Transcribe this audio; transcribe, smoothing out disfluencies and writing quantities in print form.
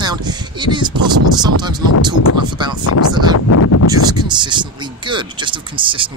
It is possible to sometimes not talk enough about things that are just consistently good, just of consistent